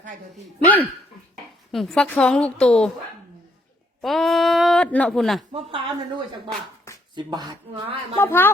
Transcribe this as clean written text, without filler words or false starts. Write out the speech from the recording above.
มินฟักทองลูกโต ป๊อดเนาะพุ่นน่ะ มะพร้าวน่ะด้วยจากบาท 10 บาท มะพร้าว